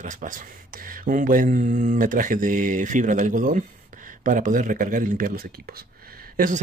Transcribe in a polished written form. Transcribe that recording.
Traspaso. Un buen metraje de fibra de algodón para poder recargar y limpiar los equipos. Eso.